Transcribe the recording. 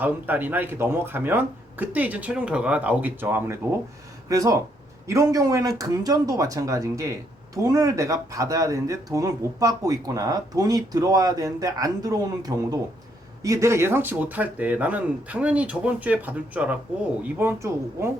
다음 달이나 이렇게 넘어가면 그때 이제 최종 결과가 나오겠죠, 아무래도. 그래서 이런 경우에는 금전도 마찬가지인 게 돈을 내가 받아야 되는데 돈을 못 받고 있거나 돈이 들어와야 되는데 안 들어오는 경우도 이게 내가 예상치 못할 때 나는 당연히 저번 주에 받을 줄 알았고 이번 주